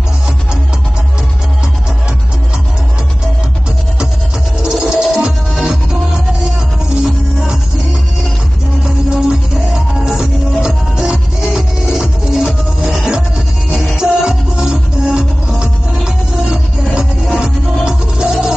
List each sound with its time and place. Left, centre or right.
4.6 s music: centre
9.1 s music: centre